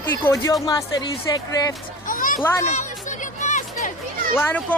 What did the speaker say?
Aqui com o Diogo Master e o Zé Craft. Lá no.